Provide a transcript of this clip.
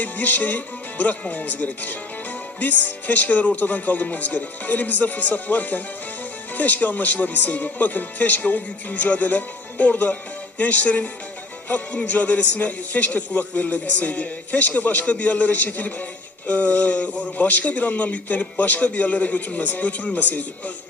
Bir şeyi bırakmamamız gerekir. Biz keşkeleri ortadan kaldırmamız gerekir. Elimizde fırsat varken keşke anlaşılabilseydi. Bakın keşke o günkü mücadele orada gençlerin haklı mücadelesine keşke kulak verilebilseydi. Keşke başka bir yerlere çekilip başka bir anlam yüklenip başka bir yerlere götürülmeseydi.